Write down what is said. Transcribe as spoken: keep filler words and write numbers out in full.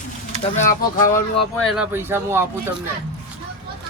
તમે આપો, ખાવાનું આપો, એના પૈસા હું આપું તમને.